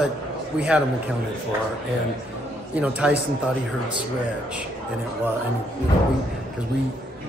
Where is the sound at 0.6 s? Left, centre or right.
Centre.